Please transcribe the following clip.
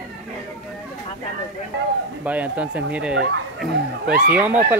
Vaya, entonces mire, pues sí vamos para